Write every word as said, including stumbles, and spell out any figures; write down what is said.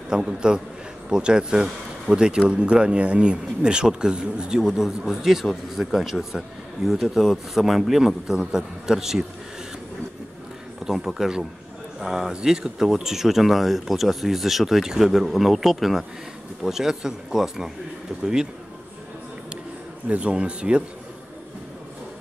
Там как-то получается вот эти вот грани, они, решетка вот, вот здесь вот заканчивается. И вот эта вот сама эмблема как-то она так торчит. Потом покажу. А здесь как-то вот чуть-чуть она, получается, из-за счета этих ребер она утоплена. И получается классно. Такой вид. Реализованный свет.